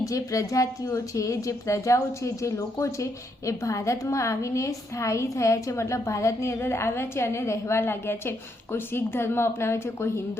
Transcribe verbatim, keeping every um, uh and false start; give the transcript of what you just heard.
જે પ્રજાતિઓ છે, જે પ્રજાઓ છે, જે લોકો છે, એ ભારતમાં આવીને સ્થાયી થયા છે, મતલબ ભારતની અંદર આવ્યા છે અને રહેવા લાગ્યા છે. કોઈ શીખ ધર્મ અપનાવે છે, કોઈ હિન્દુ.